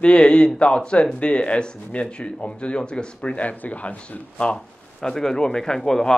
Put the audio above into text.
列印到阵列 S 里面去，我们就用这个 sprintf 这个函式啊。那这个如果没看过的话，